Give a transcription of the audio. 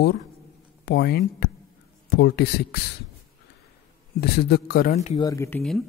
4.46. This is the current you are getting in.